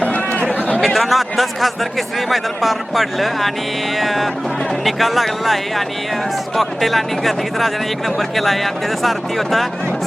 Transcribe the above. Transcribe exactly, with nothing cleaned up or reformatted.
मित्रांनो, आत्ताच खासदार केसरी मैदान पार पडलं आणि अ, निकाल लागलेला आहे आणि कॉकटेल आणि गर्दीत राजाने एक नंबर केला आहे आणि त्याचा सारथी होता.